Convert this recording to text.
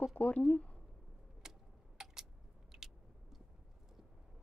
Корни.